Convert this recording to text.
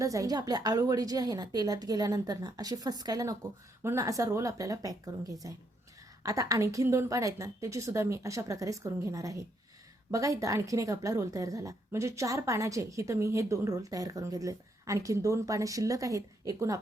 जाईल. म्हणजे आपल्या आळूवडी जी आहे ना तेलात गेल्यानंतर ना अशी फसकायला नको म्हणून असा रोल आपल्याला पॅक करून घ्यायचा आहे. आता आणखीन दोन पानं आहेत ना त्याचीसुद्धा मी अशा प्रकारेच करून घेणार आहे. बघा इथं आणखीन एक आपला रोल तयार झाला. म्हणजे 4 पानाचे इथं मी हे 2 रोल तयार करून घेतले. आणखीन 2 पानं शिल्लक आहेत. एकूण.